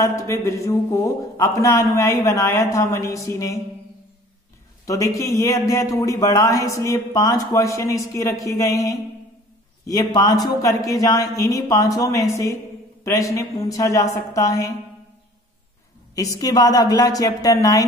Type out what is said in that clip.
शर्त पे बिरजू को अपना अनुयायी बनाया था मनीषी ने। तो देखिए ये अध्याय थोड़ी बड़ा है, इसलिए 5 क्वेश्चन इसके रखे गए हैं। ये पांचों करके जाएं, इन्हीं पांचों में से प्रश्न पूछा जा सकता है। इसके बाद अगला चैप्टर 9।